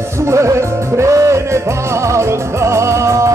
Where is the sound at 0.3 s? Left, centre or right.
Right.